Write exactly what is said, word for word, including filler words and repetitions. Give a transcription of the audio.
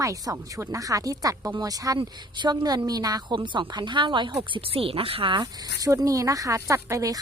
ม่ สอง ชุดนะคะ ที่จัดโปรโมชั่นช่วงเดือนมีนาคม สองพันห้าร้อยหกสิบสี่ นะคะ ชุดนี้นะคะจัดไปเลย